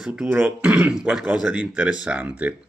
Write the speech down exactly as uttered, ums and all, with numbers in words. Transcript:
Futuro qualcosa di interessante.